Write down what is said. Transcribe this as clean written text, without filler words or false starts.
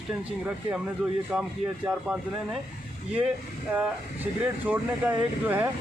Distancing रख के हमने जो ये काम किया 4-5 जने ने, ये सिगरेट छोड़ने का एक जो है।